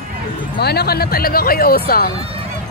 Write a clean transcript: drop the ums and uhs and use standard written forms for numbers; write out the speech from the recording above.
Mana ka na talaga kay Osang.